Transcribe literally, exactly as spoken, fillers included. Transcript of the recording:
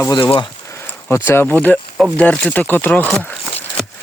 Буде, во. Оце буде обдерти тако трохи.